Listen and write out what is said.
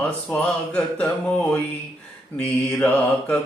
స్వాగతమోయి, నీరాక.